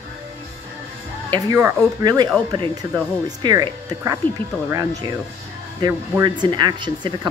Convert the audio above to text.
If you are really opening to the Holy Spirit, the crappy people around you, their words and actions, they become